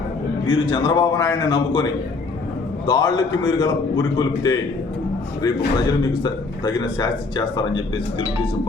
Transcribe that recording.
మీరు చంద్రబాబు నాయుడిని నమ్ముకొని దాళ్ళకి మీరు గల పురికొల్పితే రేపు ప్రజలు మీకు తగిన శాస్తి చేస్తారని చెప్పేసి తెలుగుదేశం.